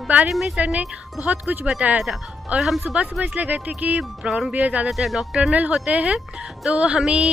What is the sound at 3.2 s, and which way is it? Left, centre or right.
Speech, right.